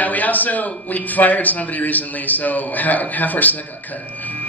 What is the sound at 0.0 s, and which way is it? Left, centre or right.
Speech, left.